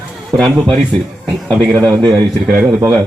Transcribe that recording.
ஒரு அன்பு பரிசு அப்படிங்கிறத வந்து அறிவிச்சிருக்கிறாரு. அது போக.